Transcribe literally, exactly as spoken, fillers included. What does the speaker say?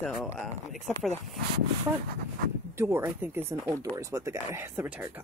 So, um, except for the front door, I think is an old door, is what the guy, the retired cop.